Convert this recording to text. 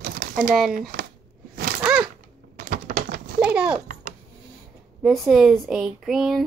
And then, Play-Doh! This is a green.